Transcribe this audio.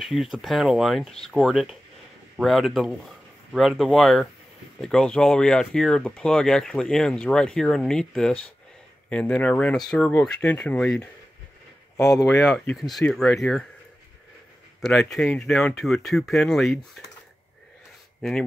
Used the panel line, scored it, routed the wire that goes all the way out here. The plug actually ends right here underneath this, and then I ran a servo extension lead all the way out. You can see it right here. But I changed down to a 2-pin lead, and it